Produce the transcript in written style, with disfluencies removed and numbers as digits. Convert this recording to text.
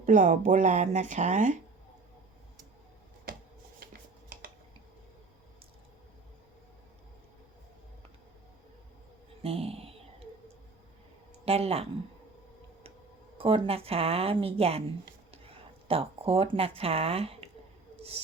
หล่อโบราณนะคะ นี่ ด้านหลัง ก้นนะคะมียัน ต่อโค้ดนะคะ